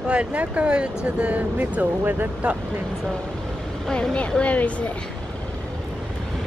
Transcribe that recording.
Right, now go over to the middle where the ducklings are. Wait a minute, where is it?